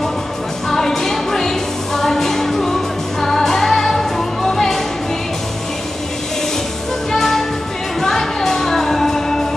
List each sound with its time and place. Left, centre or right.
0.7 s music: centre
7.1 s music: centre